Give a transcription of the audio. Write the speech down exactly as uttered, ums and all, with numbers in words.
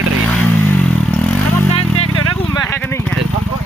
रही है।